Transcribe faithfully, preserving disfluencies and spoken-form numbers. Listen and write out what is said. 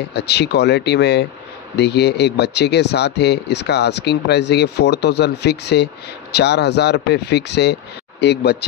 अच्छी क्वालिटी में है। देखिए एक बच्चे के साथ है। इसका आस्किंग प्राइस देखिए four thousand fix है, चार हज़ार रुपये फिक्स है। एक बच्चे।